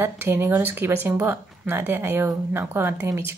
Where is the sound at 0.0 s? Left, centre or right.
Right.